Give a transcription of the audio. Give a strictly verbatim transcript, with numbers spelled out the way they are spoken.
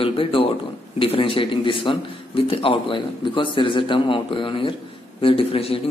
By dou out one, differentiating this one with out y one, because there is a term out y one here, we are differentiating.